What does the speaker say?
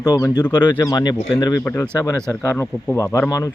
મંજૂર કર્યો છે. માન્ય ભૂપેન્દ્રભાઈ પટેલ સાહેબ અને સરકારનો ખૂબ ખૂબ આભાર માનું છું.